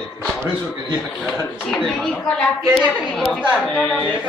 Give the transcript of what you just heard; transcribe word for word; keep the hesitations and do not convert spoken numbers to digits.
Por eso quería aclarar ese Sí, me tema, ¿no? dijo la Que dejen de cortar. Eh,